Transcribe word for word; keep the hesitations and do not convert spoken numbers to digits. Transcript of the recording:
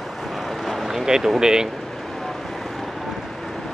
Những cây trụ điện.